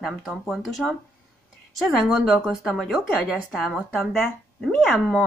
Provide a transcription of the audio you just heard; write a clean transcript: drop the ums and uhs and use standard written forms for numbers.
Nem tudom pontosan. És ezen gondolkoztam, hogy oké, hogy ezt álmodtam, de milyen